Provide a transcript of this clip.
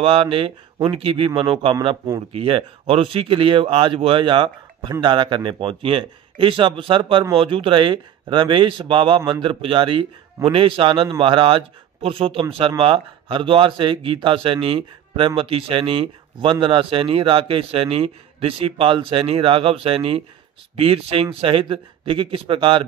बाबा ने उनकी भी मनोकामना पूर्ण की है और उसी के लिए आज वो है यहाँ भंडारा करने पहुंची हैं। इस अवसर पर मौजूद रहे रमेश बाबा मंदिर पुजारी, मुनेश आनंद महाराज, पुरुषोत्तम शर्मा, हरिद्वार से गीता सैनी, प्रेमवती सैनी, वंदना सैनी, राकेश सैनी, ऋषिपाल सैनी, राघव सैनी, वीर सिंह सहित देखिए किस प्रकार।